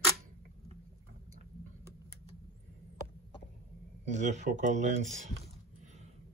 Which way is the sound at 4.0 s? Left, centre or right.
Right.